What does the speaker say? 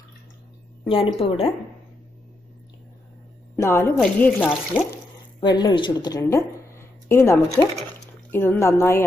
ഞാനിപ്പോൾ ഇവിടെ 4 വലിയ ഗ്ലാസ്സിൽ വെള്ളം ഒഴിച്ചു കൊടുത്തിട്ടുണ്ട്. ഇനി നമുക്ക് ഇതൊന്ന് നന്നായി